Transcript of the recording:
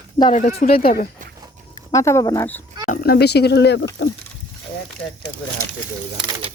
দাঁড়া, এটা ছুটাইতে হবে, মাথা পাবা না আর না, বেশি করে লইয়া পড়তাম। একটা একটা করে হাতে দেয়।